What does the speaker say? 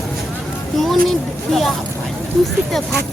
মনে দিয়া খুশিতে থাকি।